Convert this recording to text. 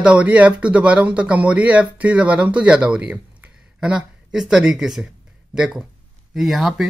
हो रही है, F2 दबा रहा हूँ तो कम हो रही है, F3 दबा रहा हूँ तो ज़्यादा हो रही है, है ना। इस तरीके से देखो ये यहाँ पे।